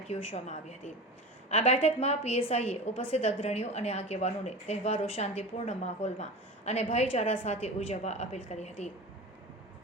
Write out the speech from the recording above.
યોજવામાં આવી હતી. આ બેઠકમાં પીએસઆઈએ ઉપસ્થિત અગ્રણીઓ અને આગેવાનોને તહેવારો શાંતિપૂર્ણ માહોલમાં અને ભાઈચારા સાથે ઉજવવા અપીલ કરી હતી.